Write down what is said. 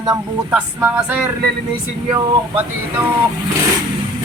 Ng butas mga sir, lilinisin nyo, pati ito.